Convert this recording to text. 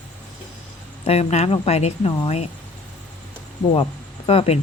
เติมน้ำลงไปเล็กน้อย บวบก็เป็น